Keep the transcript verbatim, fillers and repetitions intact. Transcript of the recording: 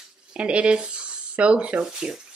And it is so, so cute.